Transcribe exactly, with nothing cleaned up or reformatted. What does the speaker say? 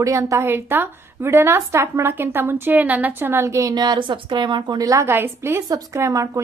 ಅಂತ ಹೇಳ್ತಾ, ವಿಡಿಯೋನ ಸ್ಟಾರ್ಟ್ ಮಾಡೋಕ್ಕಿಂತ ಮುಂಚೆ ನನ್ನ ಚಾನಲ್ಗೆ ಇನ್ನೂ ಯಾರು ಸಬ್ಸ್ಕ್ರೈಬ್ ಮಾಡ್ಕೊಂಡಿಲ್ಲ guys, please subscribe ಮಾಡ್ಕೊಳ್ಳಿ.